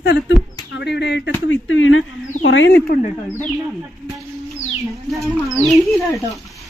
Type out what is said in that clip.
സ്ഥലത്തും അവിടെ ഇവിടെ ആയിട്ടൊക്കെ വിത്ത് വീണ് കുറേ നിപ്പുണ്ട് കേട്ടോ. ഇവിടെ എല്ലാം ഉണ്ട്. ഇതാണ് മാങ്ങയിഞ്ചി ഇതാ കേട്ടോ.